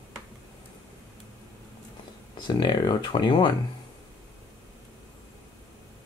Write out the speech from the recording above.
Scenario 21.